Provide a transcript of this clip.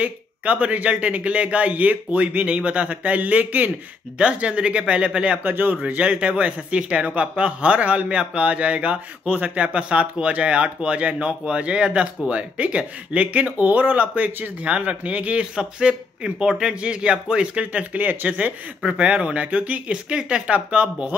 कब रिजल्ट निकलेगा ये कोई भी नहीं बता सकता है, लेकिन 10 जनवरी के पहले पहले आपका जो रिजल्ट है वो एसएससी स्टेनो का आपका हर हाल में आपका आ जाएगा। हो सकता है आपका 7 को आ जाए, 8 को आ जाए, 9 को आ जाए या 10 को आए, ठीक है। लेकिन ओवरऑल आपको एक चीज़ ध्यान रखनी है कि सबसे इंपॉर्टेंट चीज़ कि आपको स्किल टेस्ट के लिए अच्छे से प्रिपेयर होना है, क्योंकि स्किल टेस्ट आपका बहुत